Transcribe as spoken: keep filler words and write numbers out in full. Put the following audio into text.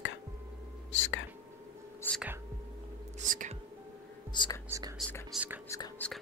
Sk, sk, sk, sk, sk, sk, sk, sk, sk.